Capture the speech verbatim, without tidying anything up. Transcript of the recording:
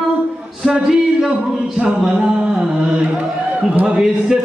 सजिलो हुन्छ मलाई भविष्य।